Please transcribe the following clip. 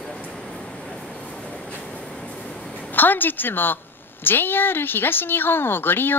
本日も JR 東日本をご利用。